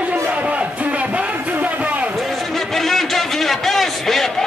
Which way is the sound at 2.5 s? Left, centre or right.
Centre.